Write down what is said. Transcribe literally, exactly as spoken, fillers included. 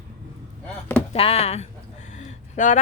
จ้า รอ